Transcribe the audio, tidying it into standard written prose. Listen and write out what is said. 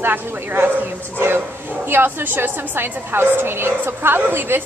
Exactly what you're asking him to do. He also shows some signs of house training, so probably this